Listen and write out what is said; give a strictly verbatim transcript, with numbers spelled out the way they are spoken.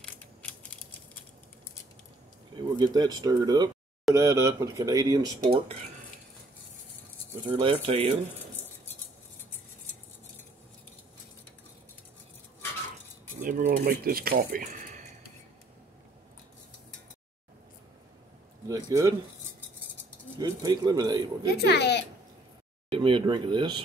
Okay, we'll get that stirred up. Stir that up with a Canadian spork with her left hand. And then we're gonna make this coffee. Is that good? Good pink lemonade. Well, good You try it. Give me a drink of this.